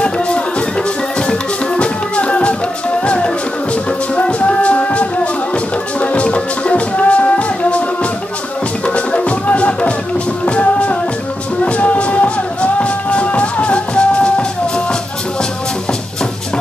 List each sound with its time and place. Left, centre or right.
0.0 s music: left
1.8 s music: left
4.1 s music: left
8.8 s music: left